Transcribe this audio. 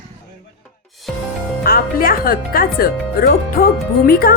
आपल्या हक्काचं रोखठोक भूमिका.